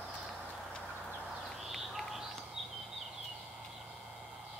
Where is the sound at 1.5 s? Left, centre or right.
Centre.